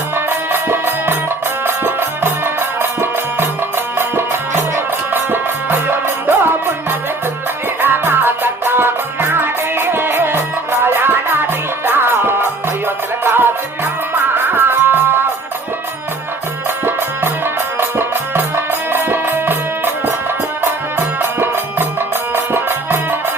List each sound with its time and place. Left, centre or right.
0.3 s music: right
7.8 s music: right
16.8 s music: right
21.2 s music: right